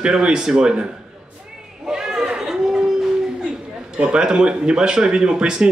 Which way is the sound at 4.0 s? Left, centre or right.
Centre.